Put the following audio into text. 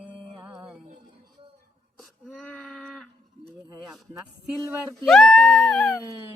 ये है अपना silver play button.